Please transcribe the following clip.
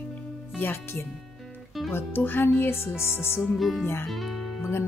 Yakin bahwa Tuhan Yesus sesungguhnya mengenal.